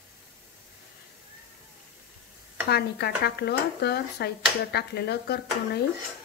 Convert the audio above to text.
पाणी का टाकलं तर साहित्य टाकलेलं करपू नाही.